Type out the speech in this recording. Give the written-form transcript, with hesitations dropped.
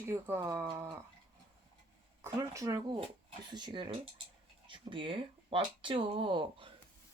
시계가 그럴 줄 알고 이쑤시개를 준비해 왔죠.